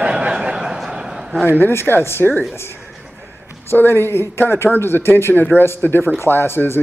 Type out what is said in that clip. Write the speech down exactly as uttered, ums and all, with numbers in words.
I mean, this guy's serious. So then he, he kind of turned his attention and addressed the different classes. And